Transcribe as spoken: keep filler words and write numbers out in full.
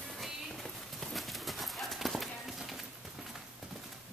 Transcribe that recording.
Yep, again.